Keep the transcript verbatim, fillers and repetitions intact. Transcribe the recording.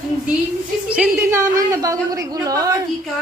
Hindi. Si Cindy namin na bagong regular.